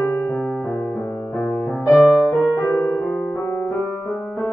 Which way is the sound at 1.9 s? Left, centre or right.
Centre.